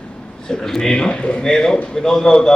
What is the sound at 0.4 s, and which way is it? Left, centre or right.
A man's voice, centre.